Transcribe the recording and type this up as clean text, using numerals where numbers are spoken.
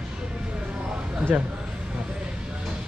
Diyan.